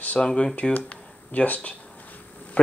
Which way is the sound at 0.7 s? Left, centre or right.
Left.